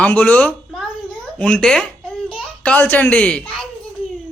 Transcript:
బాంబులు ఉంటే కాల్చండి.